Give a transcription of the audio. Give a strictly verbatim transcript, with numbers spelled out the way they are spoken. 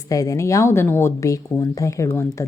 ಇದ್ದೇನೆ, ಯಾವುದನ್ನು ಓದಬೇಕು ಅಂತ ಹೇಳುವಂಥದ್ದು.